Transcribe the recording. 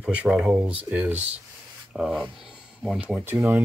Push rod holes is 1.29